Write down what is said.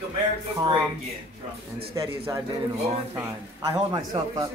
calm and steady as I've been in a long time. I hold myself up.